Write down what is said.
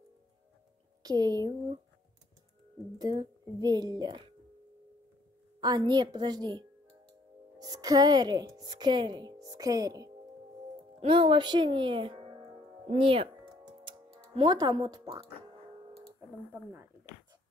Cave Dweller. А, нет, подожди. Scary, Scary, Scary. Ну, вообще не мод, а модпак. Поэтому погнали играть.